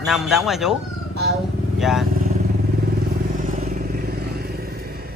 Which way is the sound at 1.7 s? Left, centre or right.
Centre.